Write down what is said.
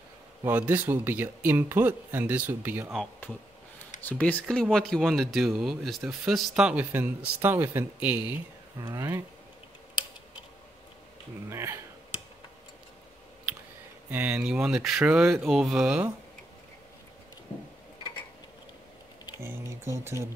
Well, this will be your input and this will be your output. So basically what you want to do is to first start with an A, right? And you want to throw it over, and you go to a